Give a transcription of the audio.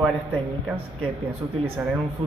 Varias técnicas que pienso utilizar en un futuro.